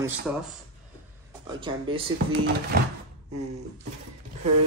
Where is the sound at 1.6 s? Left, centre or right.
Centre.